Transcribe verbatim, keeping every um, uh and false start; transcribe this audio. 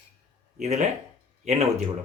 இதில் எண்ணெய் ஊற்றிவிடும்.